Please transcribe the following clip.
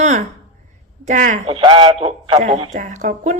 จ้า สาธุครับผม จ้า ขอบคุณ